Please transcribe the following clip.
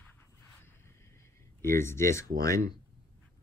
Here's disc 1.